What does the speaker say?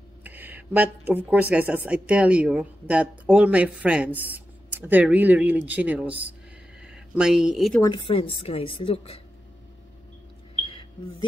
But of course, guys, as I tell you that all my friends, they're really, really generous. My 81 friends, guys, look.